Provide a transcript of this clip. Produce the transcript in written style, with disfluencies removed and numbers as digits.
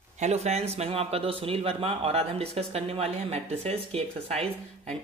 Hello friends, मैं हूं आपका दोस्त सुनील वर्मा और आज हम डिस्कस करने वाले हैं मैट्रिसेस की एक्सरसाइज एंड।